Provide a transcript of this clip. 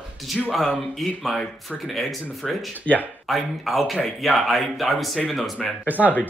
Did you eat my freaking eggs in the fridge? Yeah. Okay, yeah, I was saving those, man. It's not a big